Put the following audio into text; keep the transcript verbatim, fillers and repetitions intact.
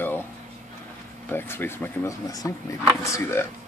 Backspace mechanism. I think maybe you can see that.